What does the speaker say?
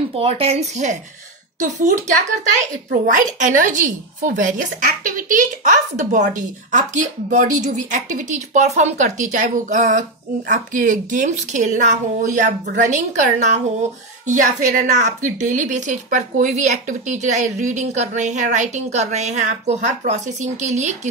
Importance है। तो food क्या करता है? It provide energy for various activities of the body. आपकी बॉडी जो भी एक्टिविटीज परफॉर्म करती है, चाहे वो आपके गेम्स खेलना हो या रनिंग करना हो या फिर है ना आपकी डेली बेसिस पर कोई भी एक्टिविटीज, चाहे रीडिंग कर रहे हैं, राइटिंग कर रहे हैं, आपको हर प्रोसेसिंग के लिए।